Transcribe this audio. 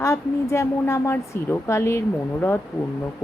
আপনি যেমন আমার চিরকালের মনোরথ পূর্ণ।